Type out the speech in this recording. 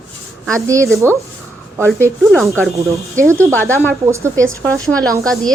আর দিয়ে দেবো অল্প একটু লঙ্কার গুঁড়ো। যেহেতু বাদাম আর পোস্ত পেস্ট করার সময় লঙ্কা দিয়ে